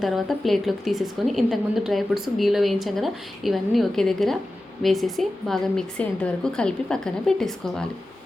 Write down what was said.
తర్వాత ప్లేట్లోకి తీసేసుకొని ఇంతకుముందు డ్రై ఫ్రూట్స్ గీలో వేయించాం కదా, ఇవన్నీ ఒకే దగ్గర వేసేసి బాగా మిక్స్ అయ్యేంత వరకు కలిపి పక్కన పెట్టేసుకోవాలి.